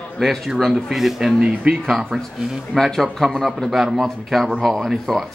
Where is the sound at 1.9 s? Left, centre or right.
Centre.